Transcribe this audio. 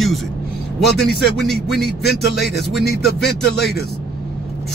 Use it. Well, then he said, we need ventilators. We need the ventilators.